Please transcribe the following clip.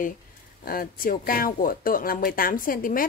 Chiều cao của tượng là 18 cm.